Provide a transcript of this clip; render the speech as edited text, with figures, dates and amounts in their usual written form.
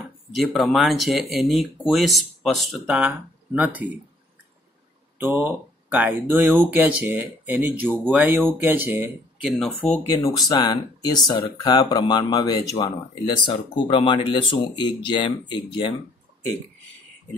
જે પ્રમાણ છે એની કોઈ સ્પષ્ટતા નથી. તો કાયદો એવું કહે છે, એની જોગવાઈ એવું કહે છે કે નફો કે નુકસાન એ સરખા પ્રમાણમાં વહેંચવાનો. એટલે સરખું પ્રમાણ એટલે શું? 1:1:1.